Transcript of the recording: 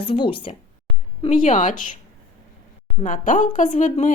Звуся. М'яч. Наталка з ведмедем.